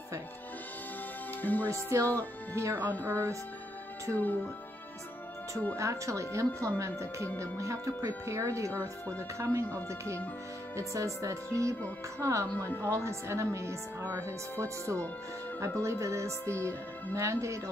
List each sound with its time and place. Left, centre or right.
1.4 s music: left
1.9 s speech: right
2.9 s speech: left
5.8 s speech: right
8.7 s speech: centre
9.4 s speech: right
12.5 s speech: left
12.8 s speech: right